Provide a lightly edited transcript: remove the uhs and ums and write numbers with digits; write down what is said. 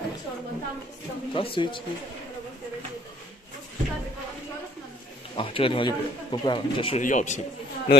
啊，这个地方就不转了，这是药品。那。